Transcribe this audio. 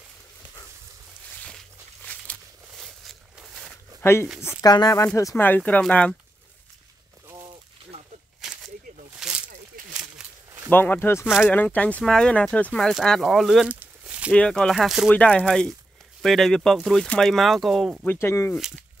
ហើយកាលណាបានធ្វើស្មៅក្រមដើមបងអត់ធ្វើស្មៅអានឹងចាញ់ស្មៅណាធ្វើស្មៅស្អាតល្អលឿនវាក៏លះត្រួយដែរហើយពេលដែលវាពកត្រួយថ្មីមកក៏វាចេញ។